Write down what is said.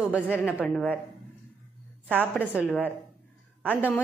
உபசரணை பண்ணுவார், சாப்பிட சொல்லுவார். அந்த